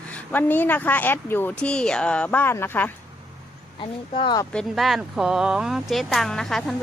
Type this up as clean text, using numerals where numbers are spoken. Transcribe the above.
วันนี้นะคะแอดอยู่ที่บ้านนะคะ อันนี้ก็เป็นบ้านของเจ๊ตังนะคะท่าน